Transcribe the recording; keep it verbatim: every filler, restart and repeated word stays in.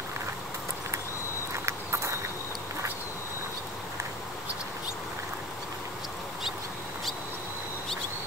(no speech)